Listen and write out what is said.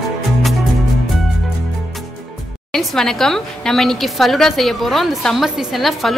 Friends வணக்கம். நம்ம இன்றைக்கி ஃபலூடா செய்ய போகிறோம். இந்த சம்மர் சீசனில்.